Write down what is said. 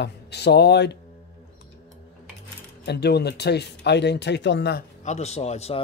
side and doing the teeth, 18 teeth on the other side. So